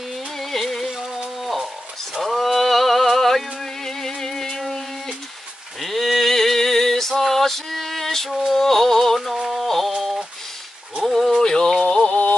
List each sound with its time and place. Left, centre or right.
0.4 s music: centre
2.2 s music: centre
5.8 s a sound: centre
8.3 s music: centre
11.1 s a sound: centre
11.4 s music: centre
12.1 s music: left